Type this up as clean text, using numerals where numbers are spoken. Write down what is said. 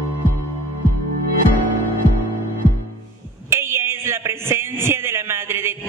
Ella es la presencia de la Madre de